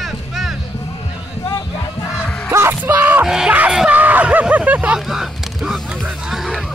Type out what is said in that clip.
Kasper! Kasper!